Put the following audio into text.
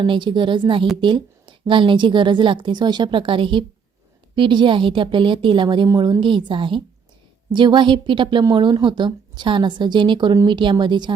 करण्याची गरज नाही, तेल घालण्याची गरज लागते. सो अशा प्रकारे हे पीठ जे आहे ते आपल्याला या तेलामध्ये मळून घ्यायचं आहे. जेव्हा हे पीठ आपलं मळून होतं छान असं, जेणेकरून मीठ यामध्ये छान.